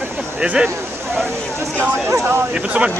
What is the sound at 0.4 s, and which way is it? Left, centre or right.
Speech, centre.